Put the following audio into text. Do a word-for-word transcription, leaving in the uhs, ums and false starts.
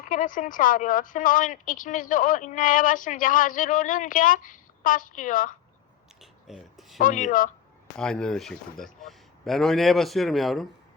Arkadaşını çağırıyorsun. Oyun, ikimiz de oynaya basınca hazır olunca başlıyor. Evet. Şimdi Oluyor. Aynen o şekilde. Ben oynaya basıyorum yavrum.